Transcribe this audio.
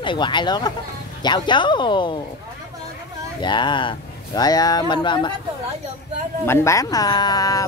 Này hoài luôn á. Chào chú. Dạ. Rồi mình bán.